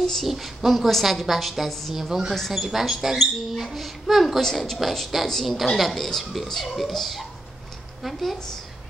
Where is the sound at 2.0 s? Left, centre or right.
Centre.